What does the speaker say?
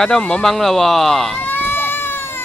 家都唔好掹啦喎。